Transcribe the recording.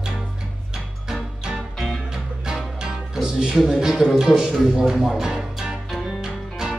Посвященная Питеру Тошу и Боб Марли.